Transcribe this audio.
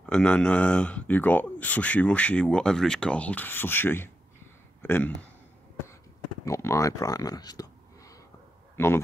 And then you got Sushi Rushi, whatever it's called, Sushi, him, not my Prime Minister. None of